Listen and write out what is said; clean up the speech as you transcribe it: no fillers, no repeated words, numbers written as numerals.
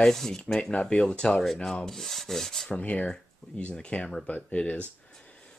You might not be able to tell it right now from here using the camera, but it is.